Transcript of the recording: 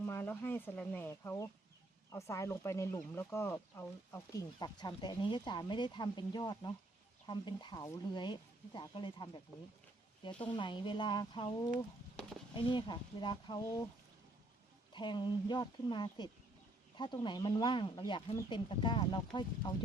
มาแล้วให้สะระแหน่เขา เอาทรายลงไปในหลุม แล้วก็เอากิ่งปักชำแต่อันนี้ยายจ๋าไม่ได้ทำเป็นยอดเนาะทำเป็นเถาเลื้อยยายจ๋าก็เลยทำแบบนี้ เดี๋ยวตรงไหนเวลาเขา ไอ้นี่ค่ะ เวลาเขา แทงยอดขึ้นมาเสร็จ ถ้าตรงไหนมันว่าง เราอยากให้มันเต็มตะกร้า เราค่อยเอา